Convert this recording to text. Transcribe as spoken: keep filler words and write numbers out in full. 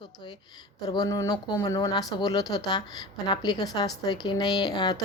होतोय, तर बनवू नको म्हणून असं बोलत होता. पण आपली कसं असतं की नाही.